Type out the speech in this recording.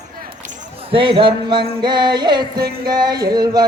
செய்தர் மங்கையே செங்கையில்.